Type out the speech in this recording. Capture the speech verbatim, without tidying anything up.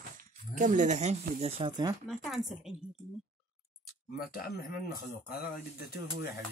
كم للحين قد شاطئ؟ ما تعم سبعين هي. ما تعم إحنا نخلق هذا قدته هو يا.